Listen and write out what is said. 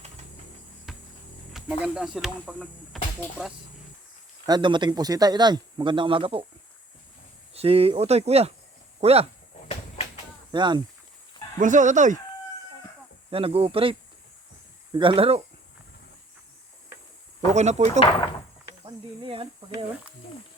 Maganda ang silungan pag nagkukupras. Ay, dumating po si Itay. Itay, magandang umaga po. Si Otoy, kuya. Kuya. Yan. Bunso, Totoy. Yan, nag-ooperate. Naglalaro. Okay na po ito. Pandini yan. Pag.